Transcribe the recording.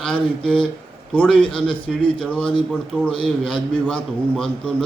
આ રીતે તોડી અને સીડી ચડવાની પણ તોડો એ વ્યાજબી વાત હું માનતો નથી.